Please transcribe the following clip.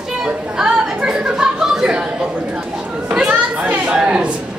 Of a person from pop culture. Beyonce.